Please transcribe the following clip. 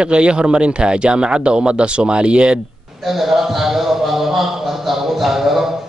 Shaqeeya horumarinta Jaamacadda Ummadda Soomaaliyeed. In lagala taageero baarlamaanku arrintaa lagu taageero.